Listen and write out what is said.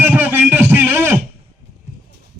ఒక ఇండస్ట్రీ లేదు.